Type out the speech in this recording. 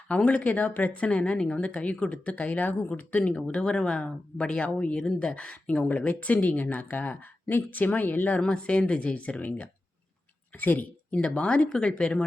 அவங்களுக்கு ஏதாவது பிரச்சனைனா நீங்கள் வந்து கை கொடுத்து கையிலாக கொடுத்து நீங்கள் உதவுறபடியாகவும் இருந்த நீங்கள் உங்களை வச்சுட்டீங்கன்னாக்கா நிச்சயமாக எல்லாருமா சேர்ந்து ஜெயிச்சிருவீங்க. சரி, இந்த பாதிப்புகள் பெரும்பாலும்.